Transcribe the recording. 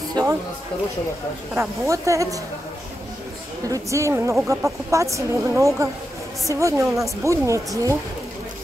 Все работает. Людей много, покупателей много. Сегодня у нас будний день.